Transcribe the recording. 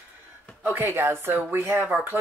Okay guys, so we have our